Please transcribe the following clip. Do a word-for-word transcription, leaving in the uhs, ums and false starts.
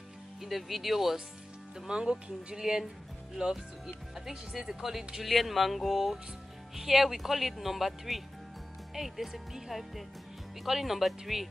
In the video was the mango King Julien loves to eat. I think she says they call it Julien mangoes. Here we call it number three. Hey, there's a beehive there. We call it number three.